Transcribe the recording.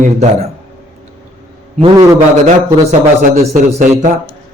ನಿರ್ಧಾರ. ಮೂಳೂರು ಭಾಗದ ಪುರಸಭಾ ಸದಸ್ಯರು ಸಹಿತ.